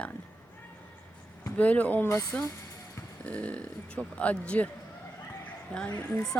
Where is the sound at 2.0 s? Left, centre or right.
Left.